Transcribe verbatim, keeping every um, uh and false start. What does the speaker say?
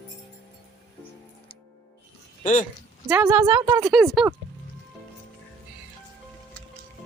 যাও যাও যাও, তাড়াতাড়ি যাও।